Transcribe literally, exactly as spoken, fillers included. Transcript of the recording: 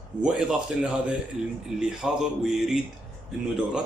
واضافه لهذا اللي حاضر ويريد انه دورات.